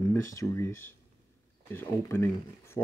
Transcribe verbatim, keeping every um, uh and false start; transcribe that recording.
Mysteries is opening.